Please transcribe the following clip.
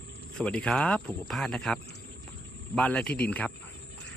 สวัสดีครับผมพาสนะครับ บ้านและที่ดินครับ